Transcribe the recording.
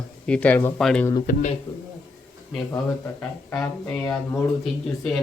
હીટરમાં પાણી ઊનું કરી નાખ્યું. ને હવે તો કાંઈ કામ નહીં, આજ મોડું થઈ ગયું છે.